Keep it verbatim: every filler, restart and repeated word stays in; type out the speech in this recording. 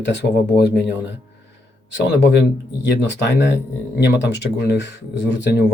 Te słowo było zmienione. Są one bowiem jednostajne, nie ma tam szczególnych zwróceń uwagi.